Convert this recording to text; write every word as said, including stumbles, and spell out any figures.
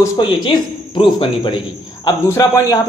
उसको ये चीज़ प्रूफ करनी पड़ेगी। अब दूसरा पॉइंट यहाँ पे।